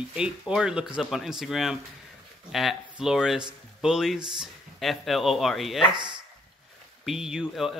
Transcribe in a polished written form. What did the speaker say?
8, or look us up on Instagram @floresbullies, FLORES BULLIES.